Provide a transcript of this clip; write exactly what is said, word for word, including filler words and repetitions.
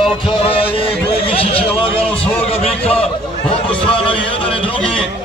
Alkara i Begićić je lagano svoga bika, obostrano i jedan i drugi.